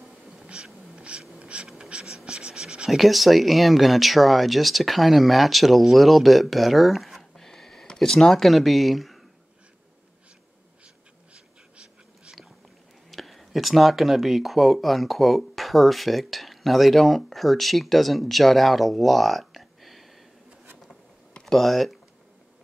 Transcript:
I guess I am going to try just to kind of match it a little bit better. It's not going to be quote unquote perfect. Now they don't, her cheek doesn't jut out a lot, but